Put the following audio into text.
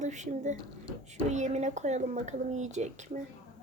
Şimdi şu yemine koyalım, bakalım yiyecek mi?